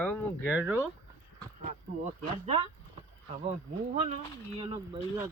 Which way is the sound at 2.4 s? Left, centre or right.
Centre.